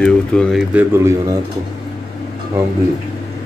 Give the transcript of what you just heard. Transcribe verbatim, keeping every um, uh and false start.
Evo to nek debeli onako. Ambi.